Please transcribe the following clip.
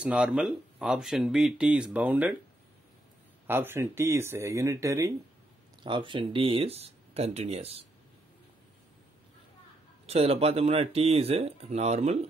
Normal, option B T is bounded, option T is unitary, option D is continuous. So இதில் பார்த்தோம்னா T is normal.